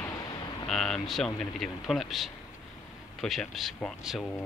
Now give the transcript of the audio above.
So I'm going to be doing pull-ups, push-ups, squats, all